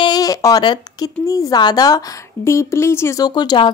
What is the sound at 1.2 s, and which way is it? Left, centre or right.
Speech, left.